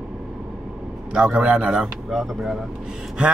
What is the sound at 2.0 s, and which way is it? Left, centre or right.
Speech, centre.